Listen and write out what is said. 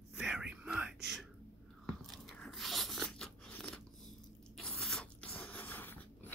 Very much.